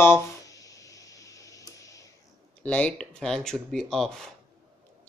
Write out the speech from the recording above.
Off. Light fan should be off.